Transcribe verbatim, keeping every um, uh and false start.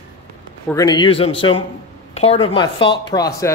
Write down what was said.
We're gonna use them. So part of my thought process